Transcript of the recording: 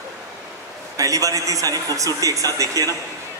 पहली बार इतनी सारी खूबसूरती एक साथ देखी है ना।